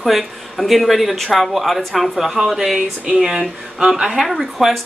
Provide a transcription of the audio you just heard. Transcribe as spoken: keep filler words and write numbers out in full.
Quick, I'm getting ready to travel out of town for the holidays, and um, I had a request.